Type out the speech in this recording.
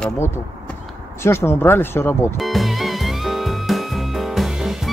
Работал. Все, что мы брали, все работало.